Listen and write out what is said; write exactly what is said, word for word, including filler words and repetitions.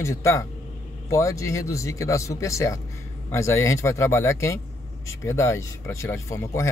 Onde tá? Pode reduzir que dá super certo. Mas aí a gente vai trabalhar quem? Os pedais, para tirar de forma correta.